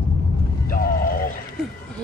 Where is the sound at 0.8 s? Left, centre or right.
Left.